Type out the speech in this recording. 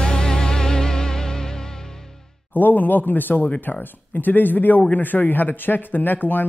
Hello and welcome to Solo Guitars. In today's video, we're going to show you how to check the neck alignment.